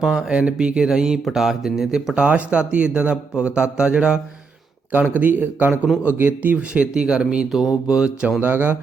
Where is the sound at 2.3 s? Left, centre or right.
Right.